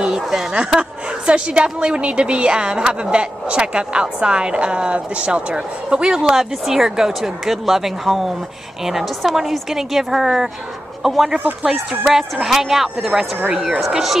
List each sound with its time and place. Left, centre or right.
0.0 s a woman's voice: centre
13.7 s speech: centre